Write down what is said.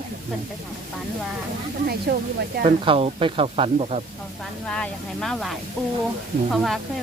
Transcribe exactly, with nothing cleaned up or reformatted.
เพิ่นไปเข้าฝันว่า เพิ่นให้โชคอยู่บ่จ้า เพิ่นเข้าไปเข้าฝันบ่ครับ เขาฝันว่าอยากให้มาไหว้ปู่ อืม เพราะว่าเคย